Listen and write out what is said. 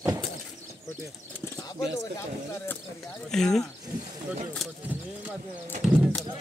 ఏది?